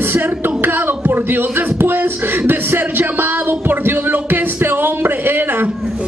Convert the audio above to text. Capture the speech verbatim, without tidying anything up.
Ser tocado por Dios, después de ser llamado por Dios, lo que este hombre era.